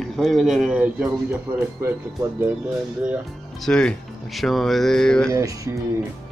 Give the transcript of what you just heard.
Fai vedere, già comincia a fare effetto qua dentro, Andrea. Sì, facciamo vedere. Riesci.